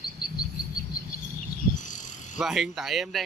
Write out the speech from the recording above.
Và hiện tại em đang.